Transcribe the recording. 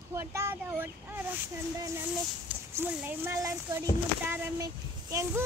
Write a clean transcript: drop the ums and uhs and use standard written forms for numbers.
ஒட்டாத ஒட்டார சந்தனமே, முல்லை மலர் கொடி முத்தாரமே, எங்கு.